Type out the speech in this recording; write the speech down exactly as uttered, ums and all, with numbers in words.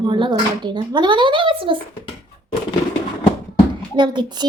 മുളക് ഒന്നിട്ടിടാം. മതി മതി മതി, ബസ് ബസ്. നമുക്ക് ഇച്ചിരി.